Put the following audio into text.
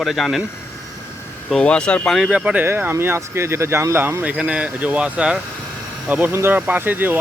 জানেন। তো ওয়াসার পানির ব্যাপারে আমি আজকে যেটা জানলাম, এখানে যে ওয়াসার বসুন্ধরার পাশে যে